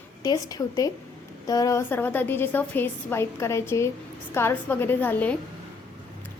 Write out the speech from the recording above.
तेच ठेवते. तर सर्वात आधी जसं फेस वाईप करायचे, स्कार्फ्स वगैरे झाले.